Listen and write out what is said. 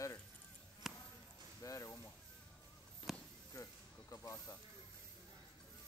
Better. Better. One more. Good. Go couple outside.